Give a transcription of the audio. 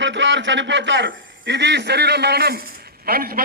ప్రతి వారు చనిపోతారు. ఇది శరీర మరణం.